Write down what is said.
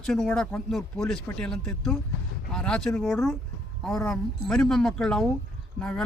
Rachanagouda ಕೊಂತನೂರು police Patel ಅಂತ ಇತ್ತು. ಆ ರಾಚನಗೌಡರು ಅವರ ಮರಿ ಮೊಮ್ಮಕ್ಕಳು ನಾವೆಲ್ಲ.